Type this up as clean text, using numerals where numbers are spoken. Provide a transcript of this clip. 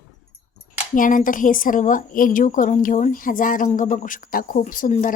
यानंतर हे सर्व एकजीव करून घेऊन ह्याचा रंग बघू शकता, खूप सुंदर.